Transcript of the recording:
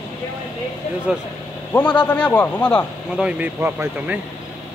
Deus ajude. Vou mandar também agora, vou mandar. Mandar um e-mail pro rapaz também.